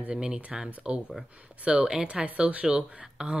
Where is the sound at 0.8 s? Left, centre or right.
Right.